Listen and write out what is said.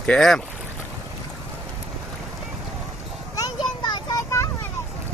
Kìa em. Lên trên bờ chơi cát.